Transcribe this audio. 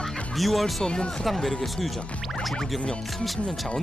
미워할 수 없는 허당 매력의 소유자, 주부 경력 30년차.